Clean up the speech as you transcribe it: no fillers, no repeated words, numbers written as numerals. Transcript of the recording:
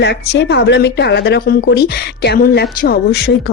লাগছে। ভাবলাম একটু আলাদা রকম করি, কেমন লাগছে অবশ্যই।